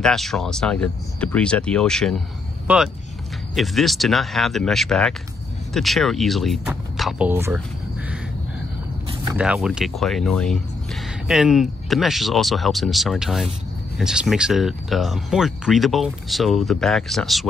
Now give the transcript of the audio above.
That strong. It's not like the breeze at the ocean. But if this did not have the mesh back, the chair would easily topple over. That would get quite annoying. And the mesh also helps in the summertime. It just makes it more breathable, so the back is not sweaty.